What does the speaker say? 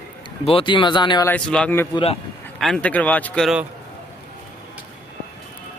बहुत ही मज़ा आने वाला है इस व्लॉग में, पूरा एंड तक वॉच करो।